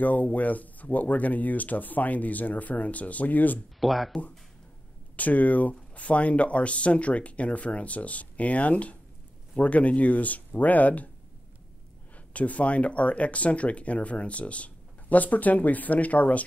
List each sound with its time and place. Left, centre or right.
0.0 s speech: left
3.8 s speech: centre
5.1 s speech: left
12.3 s speech: left